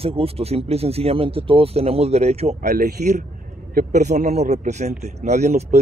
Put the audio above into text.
Justo, simple y sencillamente todos tenemos derecho a elegir qué persona nos represente. Nadie nos puede.